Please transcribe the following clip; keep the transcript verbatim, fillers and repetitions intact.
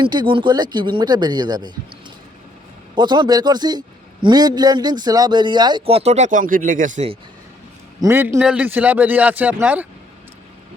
তিনটি গুণ করলে কিউবিক মিটার বেরিয়ে যাবে। প্রথমে বের করছি mid landing slab এরিয়ায় কতটা কংক্রিট লেগেছে। Mid landing slab area আছে আপনার।